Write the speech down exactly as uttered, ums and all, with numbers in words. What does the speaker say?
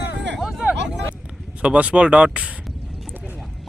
So first ball dot.